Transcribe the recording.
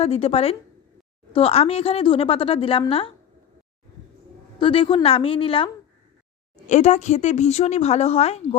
দিতে পারেন। তো আমি এখানে ধনে পাতাটা দিলাম না। তো দেখুন নামিয়ে নিলাম। এটা খেতে ভীষণই ভালো হয়।